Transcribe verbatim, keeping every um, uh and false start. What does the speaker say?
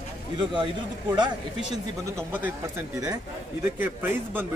ಇದು ಇದ್ರದ್ದು ಕೂಡ ಎಫಿಷಿಯನ್ಸಿ ಬಂದು ತೊಂಬತ್ತೈದು ಪರ್ಸೆಂಟ್ ಇದೆ. ಇದಕ್ಕೆ ಪ್ರೈಸ್ ಬಂದ್ಬಿಟ್ಟು.